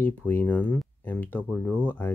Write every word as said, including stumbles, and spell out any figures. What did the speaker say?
피브이는 엠더블유.